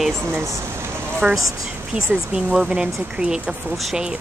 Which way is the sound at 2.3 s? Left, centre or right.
Right.